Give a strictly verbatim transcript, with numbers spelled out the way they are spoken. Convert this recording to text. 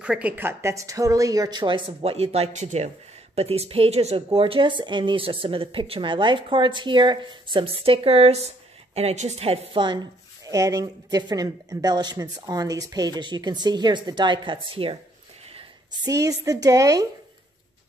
Cricut cut. That's totally your choice of what you'd like to do. But these pages are gorgeous, and these are some of the Picture My Life cards here, some stickers, and I just had fun adding different embellishments on these pages. You can see here's the die cuts here. Seize the day.